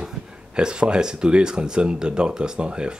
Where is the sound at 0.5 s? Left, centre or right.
Centre.